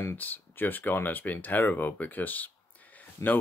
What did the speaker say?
Just gone has been terrible because no